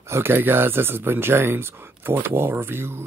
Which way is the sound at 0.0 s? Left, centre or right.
Centre.